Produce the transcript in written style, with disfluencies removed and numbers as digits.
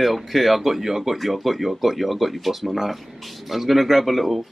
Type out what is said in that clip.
Okay, I got you, I got you, I got you, I got you, I got you, boss man. Alright. Man's gonna grab a little.